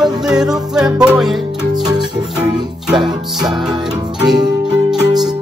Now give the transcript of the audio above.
A little flamboyant, it's just the prefab side of me. So